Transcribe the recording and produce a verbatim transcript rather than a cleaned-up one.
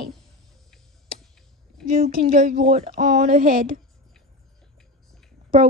You can go right on ahead. Bro.